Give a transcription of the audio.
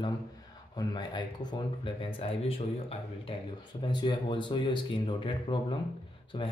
On my iQOO phone today friends, I will show you, I will tell you. So friends, you have also your screen rotate problem. So